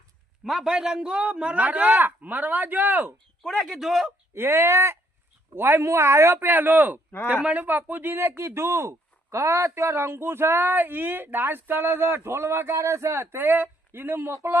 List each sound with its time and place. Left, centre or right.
0.4 s speech: centre; by 3.1 s right
3.6 s speech: centre
4.4 s speech: right
6.4 s speech: right
12.7 s speech: right